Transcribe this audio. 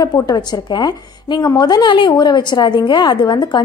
போட்டு வச்சுருக்கேன். நீங்கள் முத நாளே ஊற வச்சிடாதீங்க, அது வந்து.